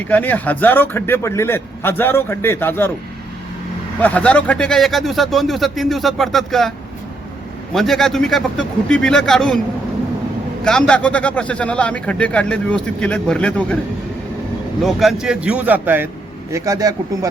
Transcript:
ठिकाणी हजारो खड्डे पडलेले आहेत, हजारो खड्डे आहेत, हजारो. पण हजारो खड्डे काय एका दिवसात, 2 दिवसात, 3 दिवसात पडतात का? म्हणजे काय, तुम्ही काय फक्त खोटी बिलं काढून काम दाखवता का प्रशासनाला, आम्ही खड्डे काढलेत, व्यवस्थित केलेत, भरलेत वगैरे? लोकांचे जीव जात आहेत. एखाद्या कुटुंबात.